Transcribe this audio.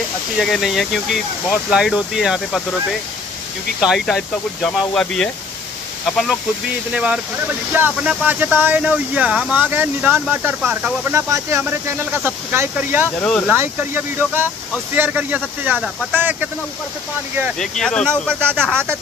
अच्छी जगह नहीं है क्योंकि बहुत स्लाइड होती है यहाँ पे पत्थरों पे, क्योंकि काई टाइप का कुछ जमा हुआ भी है। अपन लोग खुद भी इतने बार। अरे भैया अपना पाचे तो आए ना भैया, हम आ गए निदान वाटर पार्क। अब अपना पाचे हमारे चैनल का सब्सक्राइब करिए, जरूर लाइक करिए वीडियो का और शेयर करिए सबसे ज्यादा। पता है कितना ऊपर से पानी गया, देखिए इतना ऊपर दादा हाथ।